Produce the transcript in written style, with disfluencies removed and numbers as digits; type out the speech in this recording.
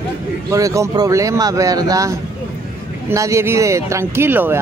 Porque con problemas, ¿verdad? Nadie vive tranquilo, ¿verdad?